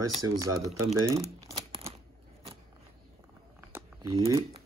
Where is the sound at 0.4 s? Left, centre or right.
Centre.